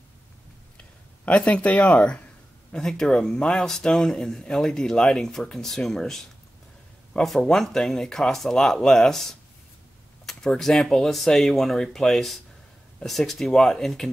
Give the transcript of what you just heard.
I think they are. I think they're a milestone in LED lighting for consumers. Well, for one thing, they cost a lot less. For example, let's say you want to replace a 60-watt incandescent.